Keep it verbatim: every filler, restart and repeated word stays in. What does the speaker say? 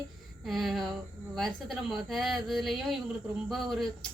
வருஷத்தில் மொதல் இதுலேயும் இவங்களுக்கு ரொம்ப ஒரு.